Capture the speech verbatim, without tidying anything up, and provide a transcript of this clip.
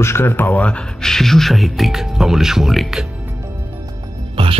পুরস্কার পাওয়া শিশু সাহিত্যিক অমলেশ মৌলিক। ভাষা।